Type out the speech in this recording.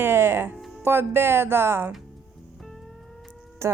Победа!